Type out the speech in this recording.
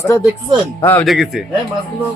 দেখছেন? হ্যাঁ, দেখেছি। হ্যাঁ, মাছগুলো।